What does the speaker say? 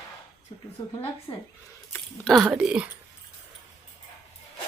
ছোট চোখে লাগছে। আহারে।